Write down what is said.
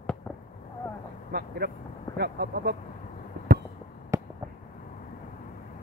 Come on, get up. Get up, up, up, up.